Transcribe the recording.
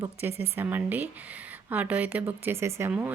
Book చేసేసామండి. Auto అయితే book చేసేసాము.